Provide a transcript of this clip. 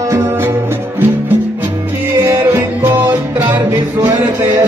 Quiero encontrar mi suerte.